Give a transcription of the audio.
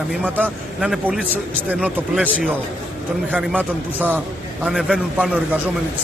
Μηχανήματα, να είναι πολύ στενό το πλαίσιο των μηχανημάτων που θα ανεβαίνουν πάνω εργαζόμενοι.